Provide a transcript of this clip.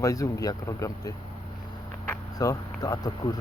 Wajzungi jak robią, ty. Co? To, a to kurwa.